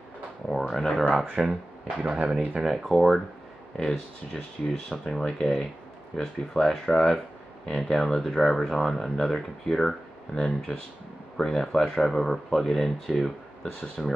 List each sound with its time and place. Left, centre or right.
0.5 s speech: centre
1.4 s speech: centre
2.6 s speech: centre
3.7 s speech: centre
10.3 s speech: centre